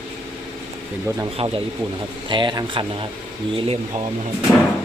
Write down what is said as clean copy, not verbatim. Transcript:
เป็นรถนำเข้าจากญี่ปุ่นนะครับ แท้ทั้งคันนะครับ มีเล่มพร้อมนะครับ